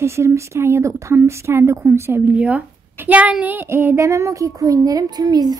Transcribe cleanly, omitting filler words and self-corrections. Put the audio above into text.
Şaşırmışken ya da utanmışken de konuşabiliyor. Yani demem o ki queenlerim tüm yüzü.